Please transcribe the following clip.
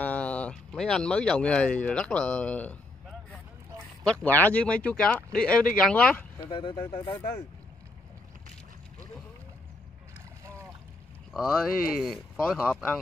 Mấy anh mới vào nghề rất là vất vả với mấy chú cá. Đi em đi gần quá. Từ từ từ từ từ từ từ. Ơi, phối hợp ăn.